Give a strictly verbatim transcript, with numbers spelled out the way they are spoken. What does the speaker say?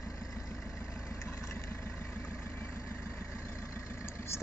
(no speech)